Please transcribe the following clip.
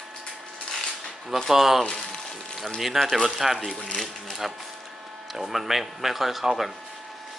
แล้วก็ อันนี้น่าจะรสชาติดีกว่านี้นะครับ แต่ว่ามันไม่ค่อยเข้ากัน